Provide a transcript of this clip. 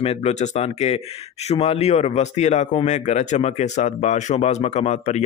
समेत बलूचिस्तान के शुमाली और वस्ती इलाकों में गरज चमक के साथ बारिशों बाज़ मकामात पर।